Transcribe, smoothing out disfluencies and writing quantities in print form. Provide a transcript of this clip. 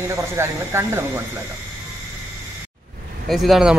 ഇതിന്റെ കുറച്ച് കാര്യങ്ങൾ കണ്ട് നമുക്ക് മനസ്സിലാക്കാം. ഗൈസ്, ഇതാണ് നമ്മുടെ